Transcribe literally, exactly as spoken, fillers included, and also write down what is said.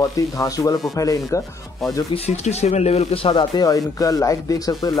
बहुत ही धांसू वाला प्रोफाइल है इनका, और जो कि sixty seven level के साथ आते हैं। और इनका लाइक देख सकते हो।